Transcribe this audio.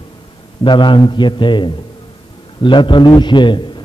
davanti a te. La tua luce.